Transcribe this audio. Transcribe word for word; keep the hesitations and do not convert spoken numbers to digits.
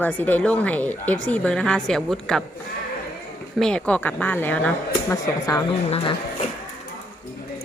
ว่าสิได้ลงให้ FC เบิ่งนะคะ เสี่ยวุฒิกับ แม่ก็กลับบ้านแล้วเนาะมาส่งสาวนุ่นนะคะ